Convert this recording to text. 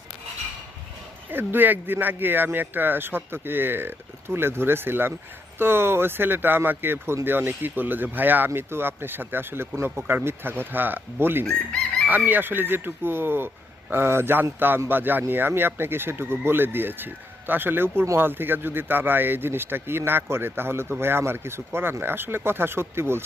দু একদিন আগে আমি একটা সত্যকে তুলে ধরেছিলাম, তো ওই ছেলেটা আমাকে ফোন দিয়ে অনেক কী করলো যে ভাইয়া আমি তো আপনার সাথে আসলে কোনো প্রকার মিথ্যা কথা বলিনি, আমি আসলে যেটুকু জানতাম বা জানি আমি আপনাকে সেটুকু বলে দিয়েছি। তো আসলে উপর মহল থেকে যদি তারা এই জিনিসটা কি না করে তাহলে তো ভাই আমার কিছু করার নাই। আসলে কথা সত্যি বলছি।